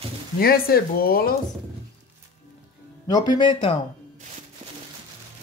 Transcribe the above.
Minhas cebolas, meu pimentão.